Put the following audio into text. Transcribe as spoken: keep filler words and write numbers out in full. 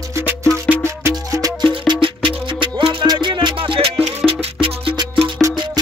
Wallahi Gine make.